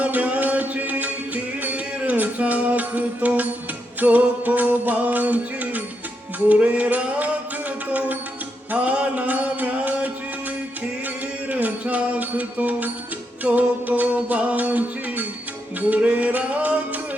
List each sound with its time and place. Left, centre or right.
0.0 s music: right
8.7 s mantra: right
11.0 s music: right